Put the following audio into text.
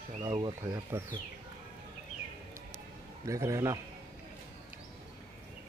चला हुआ था यहाँ पर से, देख रहे हैं ना।